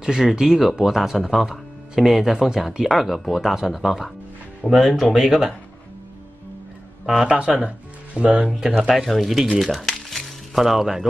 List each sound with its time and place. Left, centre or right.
0.0 s speech: centre
7.1 s speech: centre
8.7 s speech: centre